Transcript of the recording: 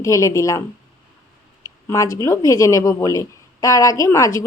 ঢেলে দিলাম। মাছগুলো ভেজে নেব বলে। তার আগে মাছগুলো।